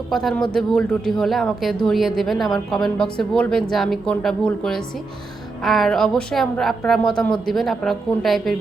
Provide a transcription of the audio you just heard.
কথার মধ্যে ভুল ত্রুটি হলে আমাকে ধরিয়ে দেবেন, আমার কমেন্ট বক্সে বলবেন যে আমি কোনটা ভুল করেছি। আর অবশ্যই আপনারা মতামত দিবেন আপনারা কোন টাইপের।